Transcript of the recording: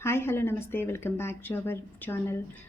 Hi, hello, నమస్తే, welcome back to our channel.